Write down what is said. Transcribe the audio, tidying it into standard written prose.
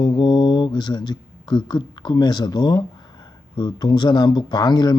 그래서 이제 그 끝 꿈에서도 그 동서남북 방위를.